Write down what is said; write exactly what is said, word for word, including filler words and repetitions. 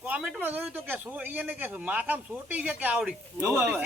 કોમેન્ટમાં જોયું તો કે સો એને કે માથામાં સોટી છે કે આવડી. જોવે હવે.